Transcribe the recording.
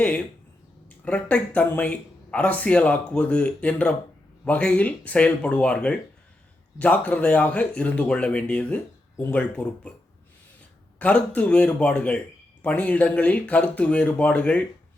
இரட்டைத்தன்மை அரசியலாக்குவது என்ற வகையில் செயல்படுவார்கள். ஜாக்கிரதையாக இருந்து கொள்ள வேண்டியது உங்கள் பொறுப்பு. கருத்து வேறுபாடுகள், பணியிடங்களில் கருத்து வேறுபாடுகள்.